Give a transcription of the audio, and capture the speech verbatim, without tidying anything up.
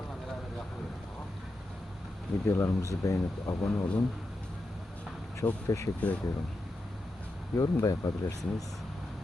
Videolarımızı beğenip abone olun. Çok teşekkür ediyorum. Yorum da yapabilirsiniz.